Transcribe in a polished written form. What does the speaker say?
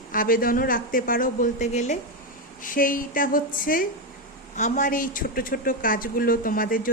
আবেদনও রাখতে পারো বলতে গেলে। সেইটা হচ্ছে আমার এই ছোট ছোট কাজগুলো তোমাদের।